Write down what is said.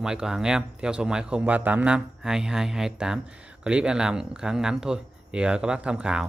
Máy cửa hàng em theo số máy 0385 2228. Clip em làm cũng khá ngắn thôi thì các bác tham khảo.